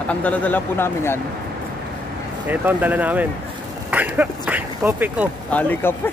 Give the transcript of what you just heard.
Ang dala-dala po namin yan. Ito ang dala namin. Kopiko. Ali Kape.